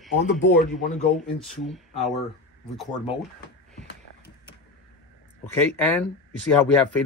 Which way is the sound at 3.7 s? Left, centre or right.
Right.